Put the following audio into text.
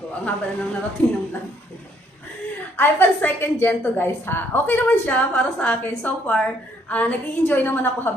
Ang haba na ng narating ng vlog ko. iPad second gen to, guys, ha. Okay naman siya para sa akin. So far, nag-i-enjoy naman ako habang